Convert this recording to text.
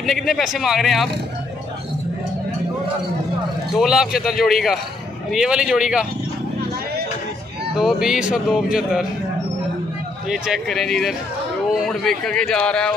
कितने कितने पैसे मांग रहे हैं आप? 2,75,000 जोड़ी का। और ये वाली जोड़ी का 2.20 और 2.75। ये चेक करें जी, इधर वो ऊँट बिक के जा रहा है।